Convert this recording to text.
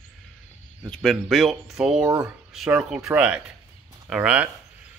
It's been built for circle track. All right.